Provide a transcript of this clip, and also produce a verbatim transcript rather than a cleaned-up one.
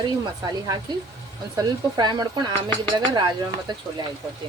ಮಸಾಲೆ ಹಾಕಿ ಒಂದು ಸ್ವಲ್ಪ ಫ್ರೈ ಮಾಡ್ಕೊಂಡು ಆಮ್ಯಾಗ ಇದ್ರಾಗ ರಾಜ್ಮಾ ಮತ್ತು ಚೋಲೆ ಹಾಕೊತೀನಿ.